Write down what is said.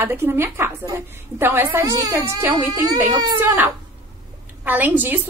Aqui na minha casa, né? Então essa dica é de que é um item bem opcional. Além disso,